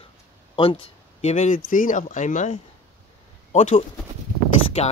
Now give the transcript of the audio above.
Und ihr werdet sehen auf einmal, Otto ist gar